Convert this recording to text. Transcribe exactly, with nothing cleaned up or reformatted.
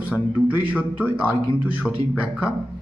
Option দুটোই সত্য, আর কিন্তু সঠিক ব্যাখ্যা।